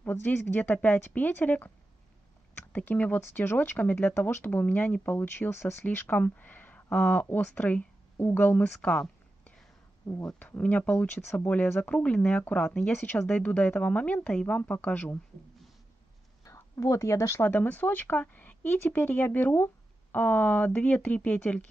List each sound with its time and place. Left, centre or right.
0.0 s speech: left
10.6 s speech: left
16.4 s speech: left
17.4 s speech: left